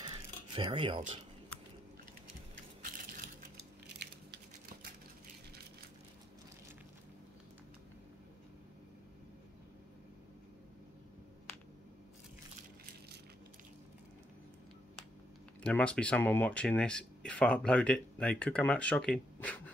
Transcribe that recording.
Very odd. There must be someone watching this. If I upload it, they could come out shocking.